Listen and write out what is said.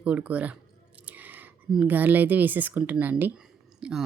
కోడికూర. గారెలు అయితే వేసేసుకుంటున్నా అండి.